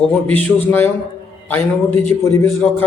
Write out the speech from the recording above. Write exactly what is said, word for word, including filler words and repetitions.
বিশ্ব উষ্ণায়ন, পাঁচ নম্বর দিয়েছি পরিবেশ রক্ষা।